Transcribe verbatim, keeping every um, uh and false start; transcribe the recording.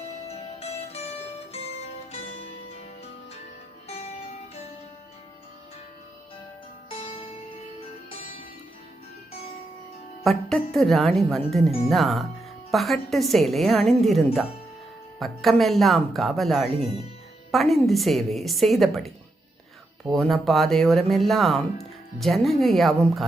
பட்டத்து ராணி வந்து நின்னா பகட்டு சேலை அணிந்திருந்தா. பக்கமெல்லாம் காவலாளி பணிந்து சேவை செய்தபடி. போன பாதையோரமெல்லாம் ஜனங்க யாவும்.